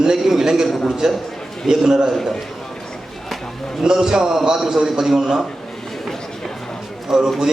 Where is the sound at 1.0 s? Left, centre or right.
Right.